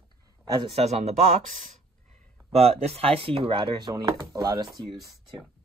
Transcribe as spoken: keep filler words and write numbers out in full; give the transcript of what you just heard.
As it says on the box, but this Hiseeu router has only allowed us to use two.